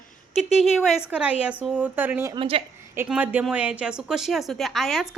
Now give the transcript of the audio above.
कितीही वयस्कर आई असो, तरणी म्हणजे एक मध्यम वयाची असो, कशी असो, त्या आयाच.